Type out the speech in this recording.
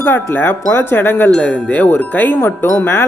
சுடுகாட்டுல புதைச்ச இடங்கள்ல இருந்து ஒரு கை மட்டும் மேல